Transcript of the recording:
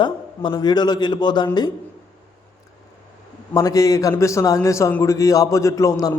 మన వీడియోలోకి వెళ్ళిపోదాండి. మనకి కనిపిస్తున్న ఆంజనేయ స్వామి గుడికి ఆపోజిట్లో ఉందన్నమాట.